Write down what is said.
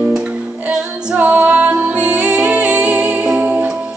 And taught me.